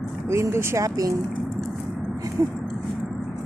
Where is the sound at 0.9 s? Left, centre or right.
Right.